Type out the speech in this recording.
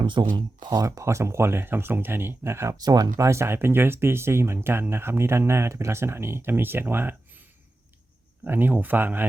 มซุงพอสมควรเลยซัมซุงแค่นี้นะครับ ส่วนปลายสายเป็น USB-C เหมือนกันนะครับ นี่ด้านหน้าจะเป็นลักษณะนี้จะมีเขียนว่า อันนี้หูฟัง